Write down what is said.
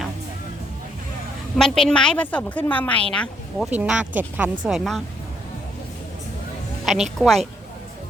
มันเป็นไม้ผสมขึ้นมาใหม่นะโอ้พินนาค7,000สวยมาก อันนี้กล้วย